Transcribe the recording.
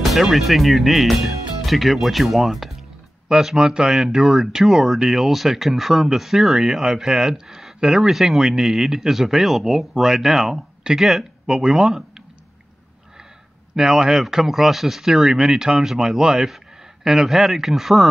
Everything you need to get what you want. Last month I endured two ordeals that confirmed a theory I've had that everything we need is available right now to get what we want. Now, I have come across this theory many times in my life and have had it confirmed.